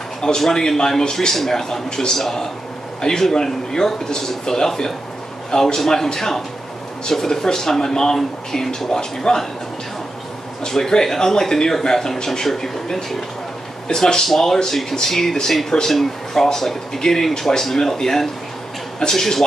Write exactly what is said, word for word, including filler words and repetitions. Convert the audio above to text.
I was running in my most recent marathon, which was, uh, I usually run in New York, but this was in Philadelphia, uh, which is my hometown. So for the first time, my mom came to watch me run in the hometown. That was really great. And unlike the New York Marathon, which I'm sure people have been to, it's much smaller, so you can see the same person cross like at the beginning, twice in the middle, at the end. And so she was